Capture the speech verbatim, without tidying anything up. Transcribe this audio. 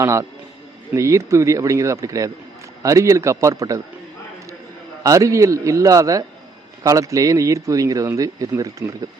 ஆனால் இந்த ஈர்ப்பு விதி அப்படிங்கிறது அப்படி கிடையாது. அறிவியலுக்கு அப்பாற்பட்டது. அறிவியல் இல்லாத காலத்திலேயே இந்த ஈர்ப்பு விதிங்கிறது வந்து இருந்துகிட்டு இருந்திருக்கு.